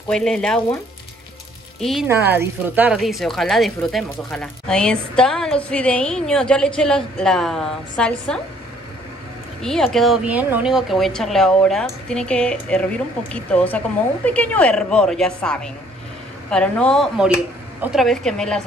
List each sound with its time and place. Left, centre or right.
0.1 s speech: centre
1.8 s speech: centre
9.6 s speech: centre